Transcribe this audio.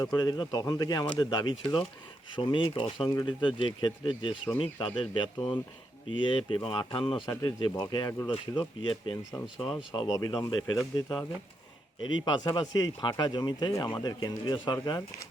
করে দিল। তখন থেকে আমাদের দাবি ছিল শ্রমিক অসংগঠিত যে ক্ষেত্রে যে শ্রমিক তাদের বেতন, পিএফ এবং 58-60-এর যে বকেয়াগুলো ছিল, পিএফ পেনশন সহ সব অবিলম্বে ফেরত দিতে হবে। এরই পাশাপাশি এই ফাঁকা জমিতে আমাদের কেন্দ্রীয় সরকার